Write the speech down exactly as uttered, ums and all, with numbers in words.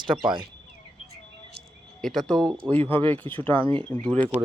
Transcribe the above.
পায়। এটা তো ওইভাবে কিছুটা আমি দূরে করে।